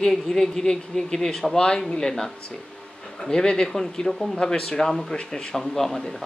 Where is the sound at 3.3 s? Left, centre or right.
Centre.